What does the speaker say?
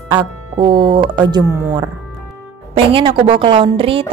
aku jemur. Pengen aku bawa ke laundry.